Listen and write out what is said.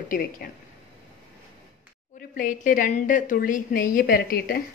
ഒട്ടി വെക്കുകയാണ്. ഒരു പ്ലേറ്റിൽ 2 തുള്ളി നെയ്യ് പുരട്ടിയിട്ട്.